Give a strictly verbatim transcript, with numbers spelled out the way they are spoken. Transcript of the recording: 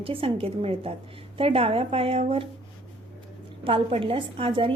संकेत मिळतात. तर डाव्या पायावर पाल पडल्यास आजारी.